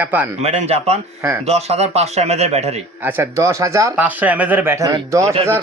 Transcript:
Japan. Made in Japan. 10,500 mAh এর battery. আচ্ছা, 10,000 500 mAh এর ব্যাটারি। মানে 10,000।